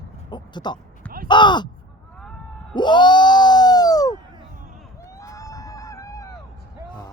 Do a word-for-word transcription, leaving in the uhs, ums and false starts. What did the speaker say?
어, 됐다. 아! 오!